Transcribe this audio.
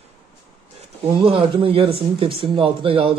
Unlu harcımın yarısını tepsinin altına yağlı.